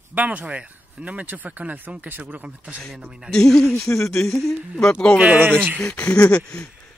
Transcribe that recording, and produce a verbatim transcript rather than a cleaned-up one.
Vamos a ver. No me enchufes con el zoom, que seguro que me está saliendo mi nariz. ¿Cómo me conoces?